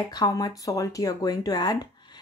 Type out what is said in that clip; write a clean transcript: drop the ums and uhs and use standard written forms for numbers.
How much salt you are going to add.